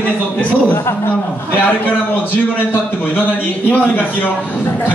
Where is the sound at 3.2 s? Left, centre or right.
Left.